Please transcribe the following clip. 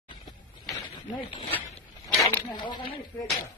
नहीं, और इसमें होगा नहीं स्ट्रेचर।